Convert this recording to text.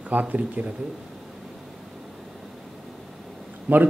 காத்திருக்கிறது.